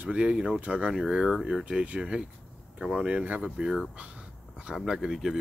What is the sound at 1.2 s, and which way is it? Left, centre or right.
Speech, centre.